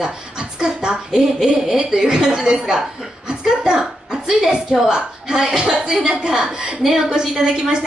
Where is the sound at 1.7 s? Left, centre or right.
Centre.